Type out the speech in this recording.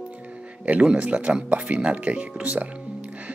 El 1 es la trampa final que hay que cruzar.